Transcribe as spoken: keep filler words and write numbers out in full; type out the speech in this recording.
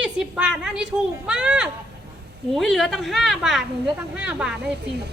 สิบ บาทนะอันนี้ถูกมาก โอ้ยเหลือตั้ง ห้า บาทหนึ่งเหลือตั้ง ห้า บาทนะ FC.